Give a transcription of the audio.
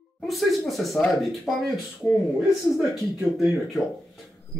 Eu não sei se você sabe, equipamentos como esses daqui que eu tenho aqui, ó,